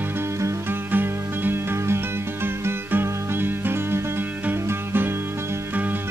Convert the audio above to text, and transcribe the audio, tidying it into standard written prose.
(no speech)